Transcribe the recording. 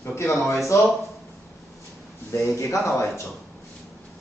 몇 개가 나와 있어? 4개가 나와 있죠.